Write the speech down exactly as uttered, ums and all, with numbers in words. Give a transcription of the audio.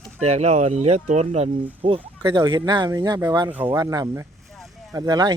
แตกแล้วอันเหลือตนอันพวกเขาเจ้าเฮ็ดหน้าไม่ย่าไปว่านเขาว่านน้ำนะ อันตราย.